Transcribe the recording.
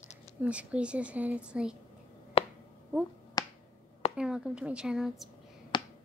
And you squeeze his head, it's like, ooh. And welcome to my channel. It's